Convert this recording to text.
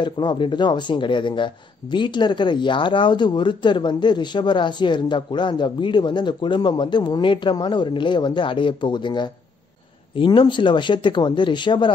இருக்கணும் அப்படின்றதும் அவசியம் கிடையாதுங்க. வீட்டில் இருக்கிற யாராவது ஒருத்தர் வந்து ரிஷப ராசியாக இருந்தால் கூட அந்த வீடு வந்து அந்த குடும்பம் வந்து முன்னேற்றமான ஒரு நிலையை வந்து அடைய போகுதுங்க. இன்னும் சில வருஷத்துக்கு வந்து ரிஷப